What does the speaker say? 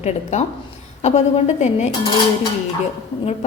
എടുക്കാം. അപ്പോൾ അതുകൊണ്ട് തന്നെ നമ്മൾ ഈ ഒരു വീഡിയോ നിങ്ങൾ